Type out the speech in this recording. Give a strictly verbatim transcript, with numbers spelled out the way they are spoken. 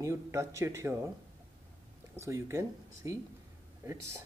You touch it here, so you can see it's